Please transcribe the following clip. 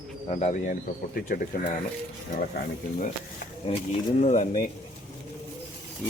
അതുകൊണ്ട് അത് ഞാനിപ്പോൾ പൊട്ടിച്ചെടുക്കുന്നതാണ് നിങ്ങളെ കാണിക്കുന്നത്. എനിക്ക് ഇരുന്ന് തന്നെ.